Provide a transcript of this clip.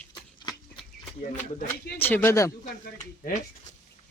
છે બદામ. હે.